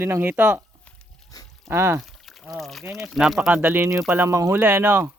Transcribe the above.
Ng hito. Ah, Oh, ganyan. Napakadali niyo pala manghuli, ano?